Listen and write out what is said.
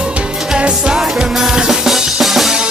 É sacanagem.